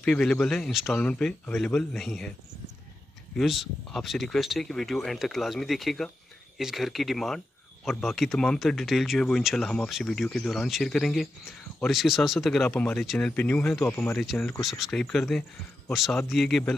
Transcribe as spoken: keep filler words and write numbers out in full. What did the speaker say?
पे अवेलेबल है, इंस्टॉलमेंट पे अवेलेबल नहीं है। व्यूअर्स, आपसे रिक्वेस्ट है कि वीडियो एंड तक लाजमी देखिएगा। इस घर की डिमांड और बाकी तमाम तर डिटेल जो है वो इंशाल्लाह हम आपसे वीडियो के दौरान शेयर करेंगे। और इसके साथ साथ अगर आप हमारे चैनल पे न्यू हैं तो आप हमारे चैनल को सब्सक्राइब कर दें और साथ दिए गए बेल।